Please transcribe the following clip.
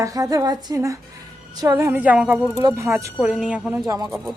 দেখাতে পারছি না। চলো আমি জামা কাপড়গুলো ভাঁজ করে নিই, এখনও জামা কাপড়।